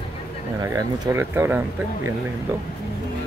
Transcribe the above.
Mira, aquí hay muchos restaurantes bien lindos.